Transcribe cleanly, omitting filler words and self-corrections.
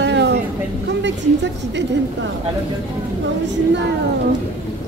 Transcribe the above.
컴백 진짜 기대된다. 너무 신나요.